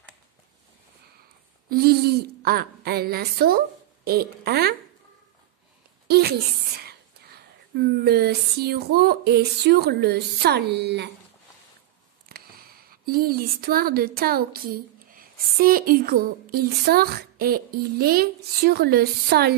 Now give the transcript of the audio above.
Lily a un lasso et un iris. Le sirop est sur le sol. Lis l'histoire de Taoki. C'est Hugo. Il sort et il est sur le sol.